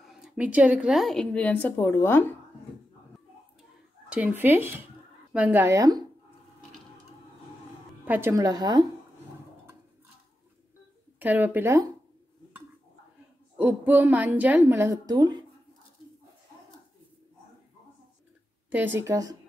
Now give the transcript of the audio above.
மிச்சம் இருக்கிற இன்க்ரீடியன்ஸை போடுவோம். டின் ஃபிஷ், வெங்காயம், பச்சை மிளகாய், கருவேப்பிலை, உப்பு, மஞ்சள், மிளகுத்தூள், தேசிக்காய்.